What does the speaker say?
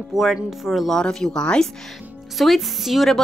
Important for a lot of you guys. So it's suitable.